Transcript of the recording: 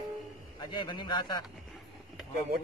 ಅಜಯ್ ಬನ್ನಿ ರಾಸ.